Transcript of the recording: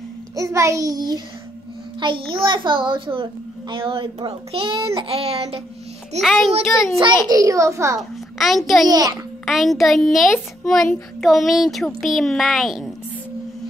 Is my UFO also I already broke in, and this is what's inside the UFO. And the next one going to be mine.